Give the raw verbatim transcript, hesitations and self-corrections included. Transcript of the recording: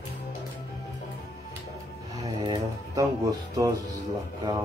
É tão gostoso esse local.